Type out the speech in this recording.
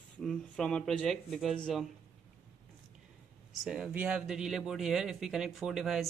from our project, because so we have the relay board here. If we connect four devices